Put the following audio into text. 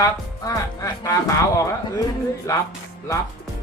บ ตาขาวออกแล้วเอ้ยรับรับ